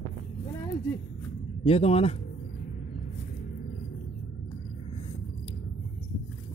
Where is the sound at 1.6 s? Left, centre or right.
Centre.